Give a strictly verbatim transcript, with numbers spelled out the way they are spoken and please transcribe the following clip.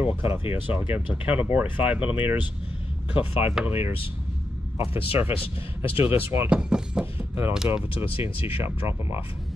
We'll cut off here, so I'll get them to counterbore at five millimeters, cut five millimeters off the surface. Let's do this one, and then I'll go over to the C N C shop, drop them off.